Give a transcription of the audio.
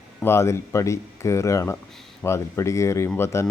വാതിൽപ്പടി കയറുകയാണ്. വാതിൽപ്പടി കയറിയുമ്പോൾ തന്നെ.